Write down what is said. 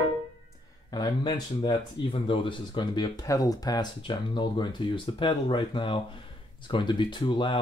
And I mentioned that even though this is going to be a pedaled passage, I'm not going to use the pedal right now. It's going to be too loud.